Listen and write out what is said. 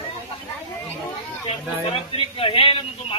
सरब तरी हे ना.